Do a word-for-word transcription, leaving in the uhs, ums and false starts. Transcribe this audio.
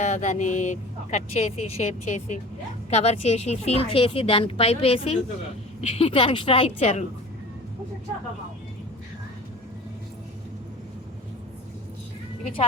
దాన్ని కట్ చేసి, షేప్ చేసి, కవర్ చేసి, సీల్ చేసి, దానికి పైప్ వేసి, దానికి స్ట్రా ఇచ్చారు. ఇవి.